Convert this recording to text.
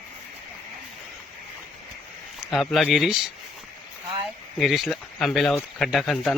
आपला गिरीश. गिरीश आंबे लावत खड्डा खणताना.